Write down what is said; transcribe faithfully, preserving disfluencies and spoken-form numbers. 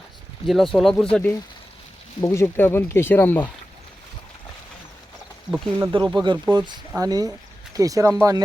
जिल्हा सोलापूरसाठी. बघू शकतो आपण केशर आंबा. बुकिंगनंतर रोपं घरपोच आणि केशर आंबा आणण्या.